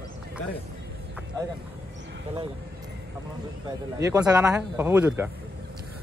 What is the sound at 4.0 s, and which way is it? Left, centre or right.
Speech, centre.